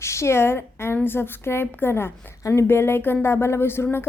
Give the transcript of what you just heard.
Share and subscribe करा आणि bell icon दाबायला विसरू नका.